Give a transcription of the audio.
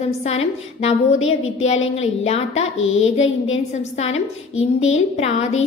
സംസ്ഥാനം, നവോദയ വിദ്യാലയങ്ങളില്ലാത്ത ഏക ഇന്ത്യൻ സംസ്ഥാനം, ഇന്ത്യയിൽ പ്രാദേശിക